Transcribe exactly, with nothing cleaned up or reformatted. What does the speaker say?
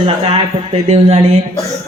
काय पडतंय देव जाणे.